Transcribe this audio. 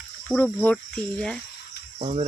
পুরো ভর্তি দেখ।